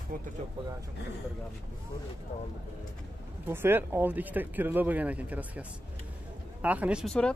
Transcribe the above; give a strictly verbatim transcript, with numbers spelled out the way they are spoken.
Kontur cho'p qolgani uchun qildirgan. Bufer ikkita oldi. Bufer oldi ikkita крыло bo'lgan ekan краска si. Narxi nechi pul so'rayapti?